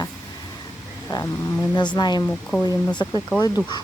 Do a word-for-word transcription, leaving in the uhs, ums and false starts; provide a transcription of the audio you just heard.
Ми не знаємо, коли ми закликали душу.